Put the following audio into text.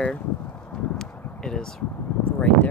It is right there.